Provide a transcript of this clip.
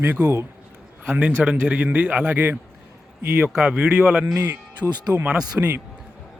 మీకు అందించడం జరిగింది. అలాగే ఈ యొక్క వీడియోలన్నీ చూస్తూ మనస్సుని